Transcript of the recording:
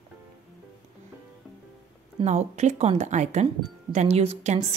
Now click on the icon, then you can